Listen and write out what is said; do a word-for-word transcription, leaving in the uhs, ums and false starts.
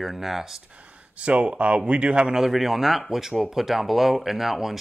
Your nest. So uh, we do have another video on that, which we'll put down below, and that one